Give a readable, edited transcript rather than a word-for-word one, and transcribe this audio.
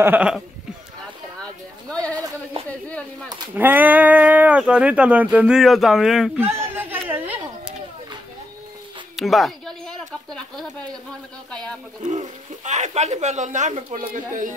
No, ya sé lo que me quisiste decir, animal. Hasta ahorita lo entendí yo también. Va. Yo ligero capto las cosas, pero yo mejor me quedo callada porque... Ay, pase perdonarme por lo que te dije.